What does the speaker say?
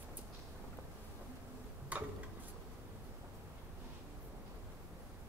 (no speech)